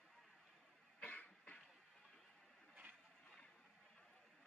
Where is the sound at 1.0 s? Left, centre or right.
Left.